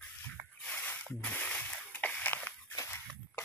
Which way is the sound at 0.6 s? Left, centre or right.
Left.